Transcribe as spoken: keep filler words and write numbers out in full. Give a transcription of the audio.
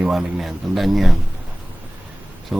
Liwanag na yan. Tandaan niyo yan. So,